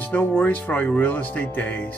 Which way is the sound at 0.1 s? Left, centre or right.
Centre.